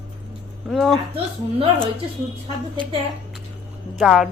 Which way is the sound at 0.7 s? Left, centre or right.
Centre.